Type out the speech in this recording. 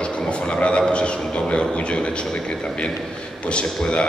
Como Fuenlabrada, pues es un doble orgullo el hecho de que también pues se pueda.